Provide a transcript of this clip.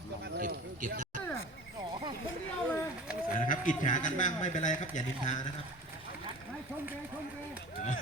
เก็บได้ นะครับอิจฉากันบ้างไม่เป็นไรครับอย่านินทานะครับ ชมแกชมแก